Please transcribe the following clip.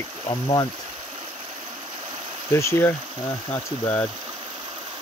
A month. This year, not too bad.